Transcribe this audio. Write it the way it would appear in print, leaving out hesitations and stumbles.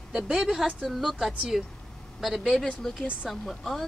The baby has to look at you, but the baby is looking somewhere all.